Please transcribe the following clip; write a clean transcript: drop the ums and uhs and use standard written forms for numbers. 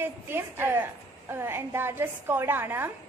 എന്താ ഡ്രസ് കോഡാണ്.